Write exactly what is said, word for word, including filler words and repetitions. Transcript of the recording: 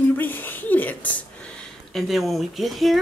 Reheat it. And then when we get here,